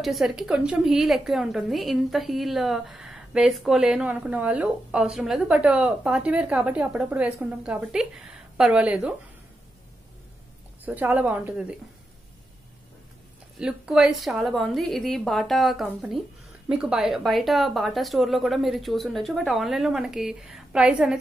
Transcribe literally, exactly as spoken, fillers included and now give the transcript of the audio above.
వచ్చేసరికి కొంచెం హీల్ ఎక్కువే ఉంటుంది. ఇంత హీల్ వేసుకోలేను అనుకున్న వాళ్ళు అవసరం లేదు, but party wear కాబట్టి అప్పుడప్పుడు వేసుకుంటాం కాబట్టి పర్వాలేదు. సో చాలా బాగుంటుంది ఇది, లుక్ వైజ్ చాలా బాగుంది. ఇది బాటా కంపెనీ. మీకు బయట బాటా స్టోర్లో కూడా మీరు చూసి ఉండొచ్చు, బట్ ఆన్లైన్లో మనకి ప్రైస్ అనేది.